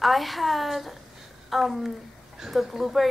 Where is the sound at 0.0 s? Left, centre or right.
Centre.